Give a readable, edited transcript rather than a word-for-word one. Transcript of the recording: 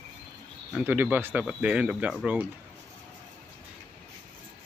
And to the bus stop at the end of that road.